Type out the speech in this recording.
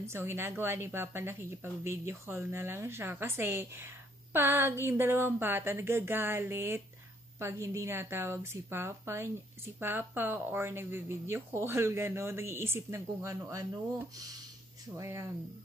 So, ginagawa ni Papa, nakikipag-video call na lang siya. Kasi, pag yung dalawang bata nagagalit, pag hindi natawag si Papa or nagvi-video call, gano'n, nag-iisip ng kung ano-ano. So, ayan.